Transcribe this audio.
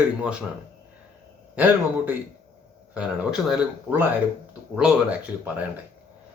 ഇമോഷനാണ്. ഞാനൊരു മമ്മൂട്ടി ഫാനാണ്, പക്ഷെ എന്നാലും ഉള്ള കാര്യം ഉള്ളതുപോലെ ആക്ച്വലി പറയണ്ടേ.